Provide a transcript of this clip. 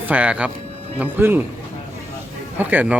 แฟครับ น้ำผึ้ง เถ้าแก่น้